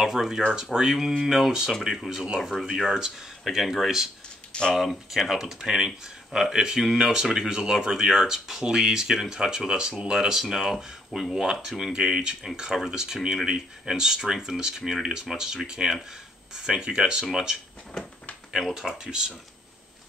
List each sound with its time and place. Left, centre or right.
0.0 s speech: centre
4.5 s a sound: centre
4.7 s speech: centre
11.9 s speech: centre
18.6 s speech: centre